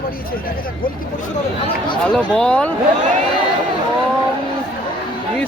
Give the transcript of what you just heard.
ভালো বল এবং।